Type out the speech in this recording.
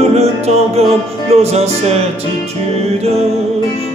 Le temps gomme nos incertitudes.